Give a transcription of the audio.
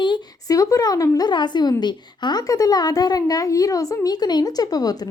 శివపురాణంలో రాసి ఉంది. ఆ కథల ఆధారంగా ఈరోజు మీకు నేను చెప్పబోతున్నాను.